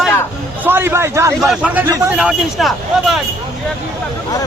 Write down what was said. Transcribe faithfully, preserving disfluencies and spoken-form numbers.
Sorry ভাই, যান ভাই। সরকারি সম্পত্তি নেওয়ার জিনিস না।